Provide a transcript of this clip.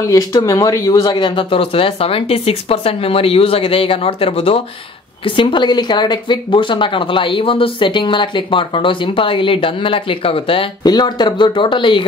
ಎಷ್ಟು memory use ಆಗಿದೆ ಅಂತ ತೋರಿಸ್ತದೆ. 76% ಮೆಮೊರಿ ಯೂಸ್ ಆಗಿದೆ. ಈಗ ನೋಡ್ತಿರ್ಬೋದು ಸಿಂಪಲ್ ಆಗಿ ಇಲ್ಲಿ ಕೆಳಗಡೆ ಕ್ವಿಕ್ ಬೂಸ್ಟ್ ಅಂತ ಕಾಣುತ್ತಲ್ಲ, ಈ ಒಂದು ಸೆಟ್ಟಿಂಗ್ ಮೇಲೆ ಕ್ಲಿಕ್ ಮಾಡ್ಕೊಂಡು ಸಿಂಪಲ್ ಆಗಿ ಇಲ್ಲಿ ಡನ್ ಮೇಲೆ ಕ್ಲಿಕ್ ಆಗುತ್ತೆ. ಇಲ್ಲಿ ನೋಡ್ತಿರ್ಬೋದು ಟೋಟಲ್ ಈಗ.